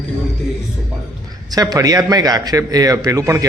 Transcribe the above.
કેવી રીતે હિસ્સો પાડ્યો હતો. સાહેબ, ફરિયાદમાં એક આક્ષેપ એ પેલું પણ.